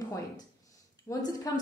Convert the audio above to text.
Point. Once it comes